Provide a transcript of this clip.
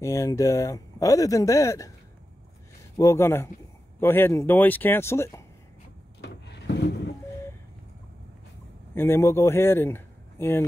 And other than that, we're gonna go ahead and noise cancel it. And then we'll go ahead and